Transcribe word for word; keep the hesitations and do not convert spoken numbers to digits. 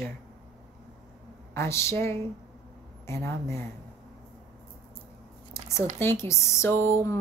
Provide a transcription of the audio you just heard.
Ashe and Amen. So thank you so much.